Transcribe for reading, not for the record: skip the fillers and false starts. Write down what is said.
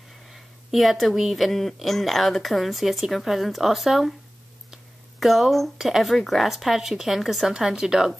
You have to weave in and out of the cones to get secret presents. Also, go to every grass patch you can, because sometimes your dog